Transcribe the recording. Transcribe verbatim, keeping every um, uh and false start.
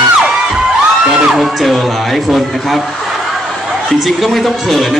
ก็ได้พบเจอหลายคนนะครับ จริงๆก็ไม่ต้องเขินนะ